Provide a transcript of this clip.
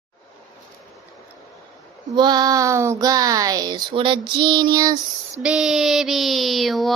Wow guys, what a genius baby.